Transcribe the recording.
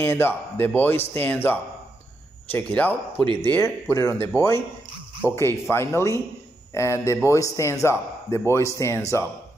Up. The boy stands up. Check it out. Put it there. Put it on the boy. Okay, finally. And the boy stands up. The boy stands up.